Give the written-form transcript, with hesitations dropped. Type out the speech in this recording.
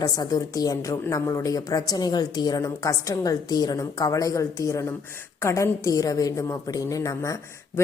சதுர்த்தி என்றும் நம்மளுடைய பிரச்சனைகள் தீரணும், கஷ்டங்கள் தீரணும், கவலைகள் தீரணும், கடன் தீர வேண்டும் அப்படின்னு நம்ம.